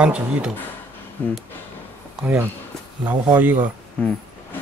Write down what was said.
住呢度，咁樣扭開呢個。